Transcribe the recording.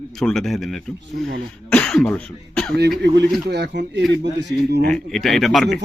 শোলটা দেখা দেন একটু। ভালো ভালো শোল। তবে এগুলি কিন্তু এখন এই রেট বলতেছি, কিন্তু হ্যাঁ, এটা বাড়বে।